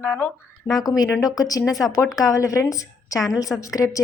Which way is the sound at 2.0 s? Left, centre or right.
Left.